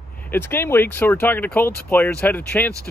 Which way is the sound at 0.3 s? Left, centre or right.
Centre.